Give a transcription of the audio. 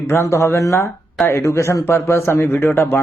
বিভ্রান্ত হবেন না, এডুকেশন পারপাস আমি ভিডিওটা।